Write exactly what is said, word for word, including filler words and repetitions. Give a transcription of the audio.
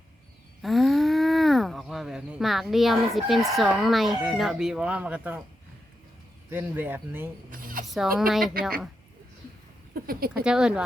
อ้าว ออกมาแบบนี้ หมากเดียวมันสิเป็นสองใน แต่ เนาะ ถ้าบีบออกมามันก็ต้องเป็นแบบนี้ สองในพี่น้องเขาจะเอิ้นว่า